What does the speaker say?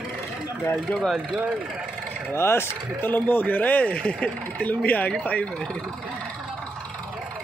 गालजो गालजो। बस इतना लंबा हो गया रे, इतनी लंबी आ गई पाइप।